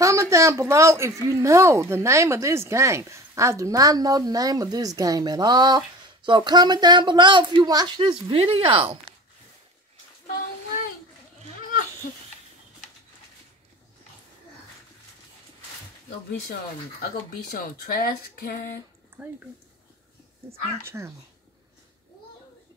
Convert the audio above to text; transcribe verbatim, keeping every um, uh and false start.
Comment down below if you know the name of this game. I do not know the name of this game at all. So comment down below if you watch this video. Oh, wait. Go be some. I go be some trash can. Maybe. It's my channel.